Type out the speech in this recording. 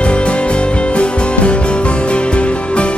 (no speech)